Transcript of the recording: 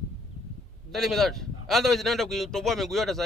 Tell me that. Otherwise naenda kuitoboa miguu yote.